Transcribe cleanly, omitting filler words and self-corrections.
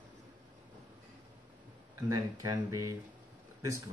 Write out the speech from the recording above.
And then it can be this.